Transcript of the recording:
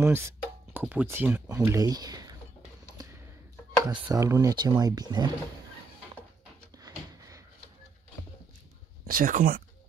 Uns cu puțin ulei ca să alunece mai bine. Și acum.